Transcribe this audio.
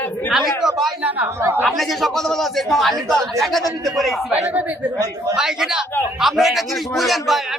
আমি তো ভাই, না না, আপনি যে সব কথা বলছেন, আমি তো একাডেমিতে পড়ে গেছি ভাই। ভাই, যেটা আপনি একটা জিনিস বুঝেন ভাই।